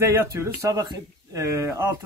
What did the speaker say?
Yatıyoruz. Sabah 6.